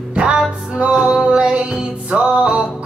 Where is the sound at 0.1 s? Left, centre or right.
Right.